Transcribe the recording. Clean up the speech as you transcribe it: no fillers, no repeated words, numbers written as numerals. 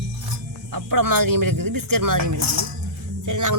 அப்பளம் மாதிரியும் இருக்குது, பிஸ்கட் மாதிரியும் இருக்குது. சரி, நாங்கள்.